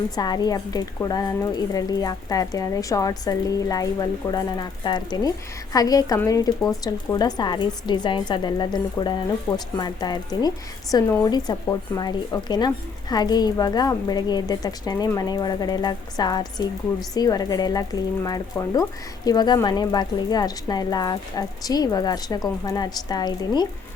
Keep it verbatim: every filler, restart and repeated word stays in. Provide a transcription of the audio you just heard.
Sari update ಕೂಡ ನಾನು ಇದರಲ್ಲಿ ಹಾಕ್ತಾ ಇರ್ತೀನಿ. ಅಂದರೆ ಶಾರ್ಟ್ಸಲ್ಲಿ, ಲೈವಲ್ಲಿ ಕೂಡ ನಾನು ಹಾಕ್ತಾ ಇರ್ತೀನಿ. ಹಾಗೆ ಕಮ್ಯುನಿಟಿ ಪೋಸ್ಟಲ್ಲಿ ಕೂಡ ಸ್ಯಾರೀಸ್ ಡಿಸೈನ್ಸ್ ಅದೆಲ್ಲದನ್ನು ಕೂಡ ನಾನು ಪೋಸ್ಟ್ ಮಾಡ್ತಾ ಇರ್ತೀನಿ. ಸೊ ನೋಡಿ ಸಪೋರ್ಟ್ ಮಾಡಿ, ಓಕೆನಾ? ಹಾಗೆ ಇವಾಗ ಬೆಳಗ್ಗೆ ಎದ್ದ ತಕ್ಷಣವೇ ಮನೆ ಒಳಗಡೆ ಎಲ್ಲ ಸಾರಿಸಿ, ಗುಡಿಸಿ, ಹೊರಗಡೆ ಎಲ್ಲ ಕ್ಲೀನ್ ಮಾಡಿಕೊಂಡು ಇವಾಗ ಮನೆ ಬಾಗಿಲಿಗೆ ಅರಿಶಿನ ಎಲ್ಲ ಹಚ್ಚಿ ಇವಾಗ ಅರಿಶಿನ ಕುಂಕುಮನ ಹಚ್ತಾ ಇದ್ದೀನಿ.